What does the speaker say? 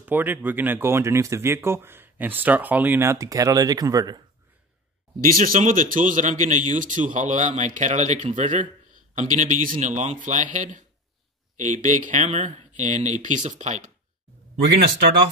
Supported, we're going to go underneath the vehicle and start hollowing out the catalytic converter. These are some of the tools that I'm going to use to hollow out my catalytic converter. I'm going to be using a long flathead, a big hammer, and a piece of pipe. We're going to start off